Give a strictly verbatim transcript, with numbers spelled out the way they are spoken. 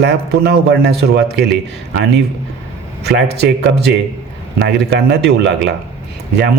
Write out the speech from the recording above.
Slab पुन्हा उभारण्यास सुरुवात केली आणि फ्लॅटचे कब्जे नागरिकांना देऊ लागला. यामुळे.